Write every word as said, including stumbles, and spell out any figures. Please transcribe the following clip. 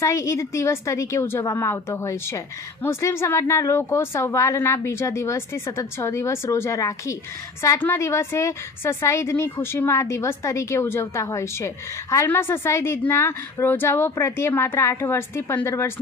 ઈદ દિવસ તરીકે ઉજવવામાં આવતો હોય છે. મુસ્લિમ સમાજના લોકો સવાલના બીજા દિવસથી સતત છ દિવસ રોજા રાખી સાતમા દિવસે સસાઈદની ખુશીમાં આ દિવસ તરીકે ઉજવતા હોય છે. હાલમાં સસાઈદ ઈદના રોજાઓ પ્રત્યે માત્ર આઠ વર્ષથી પંદર વર્ષની.